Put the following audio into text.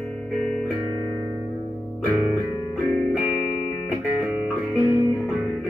(no speech)